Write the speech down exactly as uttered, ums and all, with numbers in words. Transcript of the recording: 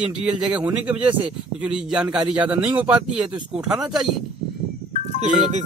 Interior जगह होने की वजह से एक्चुअली जानकारी ज़्यादा नहीं हो पाती है, तो इसको उठाना चाहिए। ये।